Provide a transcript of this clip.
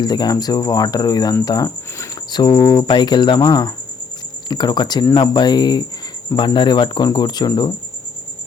Health camps, water ఇదంతా. So పైకి వెళ్దామా? ఇక్కడ ఒక చిన్న అబ్బాయి బండారి పట్టుకొని కూర్చుండు.